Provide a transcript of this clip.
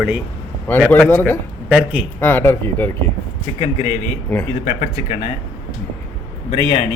വാനക്കോഴി എന്ന് പറഞ്ഞാൽ? Turkey. ആ, Turkey. Chicken gravy, ഇത് പെപ്പർ ചിക്കന്, ബിരിയാണി.